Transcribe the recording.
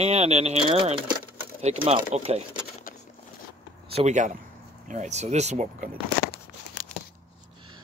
Hand in here and take them out. Okay. So we got them. All right, so this is what we're going to do.